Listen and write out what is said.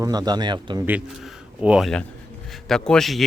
На даний автомобіль огляд. Також є.